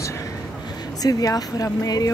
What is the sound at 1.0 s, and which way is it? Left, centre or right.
Speech, left.